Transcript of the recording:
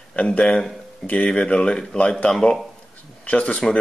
And then gave it a light tumble just to smooth.